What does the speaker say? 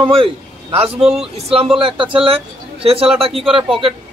সময় নাজমুল ইসলাম বলে একটা ছেলে, সে ছেলেটা কি করে পকেট